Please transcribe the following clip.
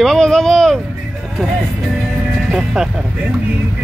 ¡Vamos, vamos!